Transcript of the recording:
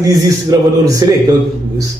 Izisti gravador di CD, kel